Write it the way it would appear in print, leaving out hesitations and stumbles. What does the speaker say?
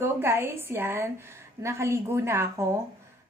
Go guys, yan. Nakaligo na ako.